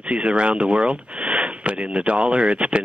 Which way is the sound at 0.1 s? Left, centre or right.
Right.